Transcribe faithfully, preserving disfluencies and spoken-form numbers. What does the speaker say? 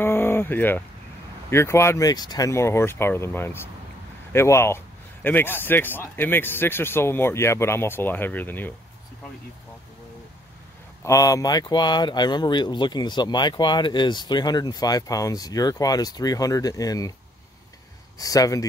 Uh, yeah. Your quad makes ten more horsepower than mine's. It well, it makes six. It makes six or so more. Yeah, but I'm also a lot heavier than you. So you probably equal out the weight. Uh, my quad, I remember re looking this up. My quad is three hundred and five pounds. Your quad is three hundred and seventy.